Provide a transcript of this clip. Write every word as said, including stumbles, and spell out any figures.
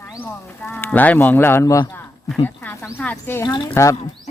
หลายหมองจ้า หลายหมองแล้วอันบ่ จ้าเดี๋ยวทาสัมภาษณ์เจ้เฮาเลย ครับ